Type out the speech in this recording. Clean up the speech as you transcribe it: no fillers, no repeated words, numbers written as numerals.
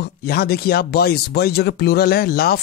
यहाँ देखिए आप बॉयज़, बॉयज़ जो कि प्लूरल है, लाफ।